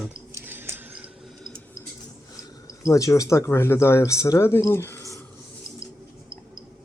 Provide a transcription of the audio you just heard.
Значить, ось так виглядає всередині.